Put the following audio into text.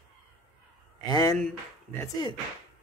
And that's it.